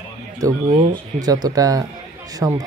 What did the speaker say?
তবুও যতটা সম্ভব।